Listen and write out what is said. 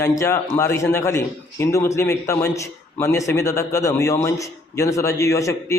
यांच्या मार्गदर्शनाखाली हिंदू मुस्लिम एकता मंच, मान्य समीरदादा कदम युवा मंच, जनस्वराज्य युवा शक्ती.